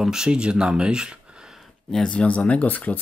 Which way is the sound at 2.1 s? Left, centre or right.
Left.